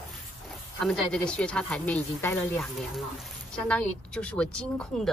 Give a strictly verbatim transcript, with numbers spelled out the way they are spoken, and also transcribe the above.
他们在这个穴插盘里面已经待了两年了，相当于就是我金控的。